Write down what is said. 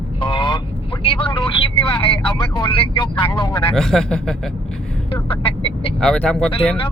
อ๋อ เมื่อกี้เพิ่งดูคลิปที่ว่าไอเอาไมโครเล็กยกถังลงอะนะ เอาไปทำคอนเทนต์